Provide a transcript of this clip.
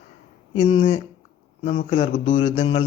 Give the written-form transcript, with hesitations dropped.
ഇന്ന് നമുക്കെല്ലാവർക്കും ദുരിതങ്ങൾ.